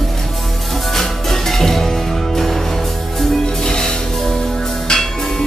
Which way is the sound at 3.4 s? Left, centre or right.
Centre.